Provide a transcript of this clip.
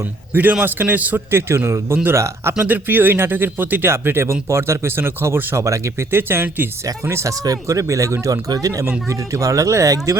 ভিডিওর মাঝখানে ছোট্ট একটি অনুরোধ বন্ধুরা, আপনাদের প্রিয় এই নাটকের প্রতিটি আপডেট এবং পর্দার পেছনের খবর সবার আগে পেতে চ্যানেলটি এখনই সাবস্ক্রাইব করে বেল আইকনটি অন করে দিন এবং ভিডিওটি ভালো লাগলে লাইক দিবেন।